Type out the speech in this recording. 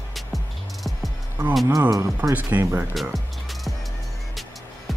Oh no, the price came back up.